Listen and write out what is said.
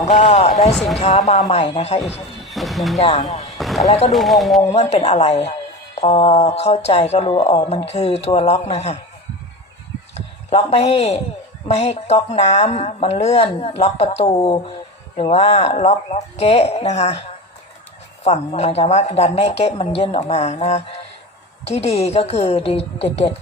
ก็ได้สินค้ามาใหม่นะคะ อีกหนึ่งอย่างตอนแรกก็ดูงงๆว่ามันเป็นอะไร พอเข้าใจก็รู้อ๋อมันคือตัวล็อกนะคะ ล็อกไม่ให้ก๊อกน้ำมันเลื่อนล็อกประตู หรือว่าล็อกเก๊ะนะคะ ฝั่งหมายความว่าดันไม่ให้เก๊ะมันยื่นออกมานะคะ ที่ดีก็คือดีเด็ดๆ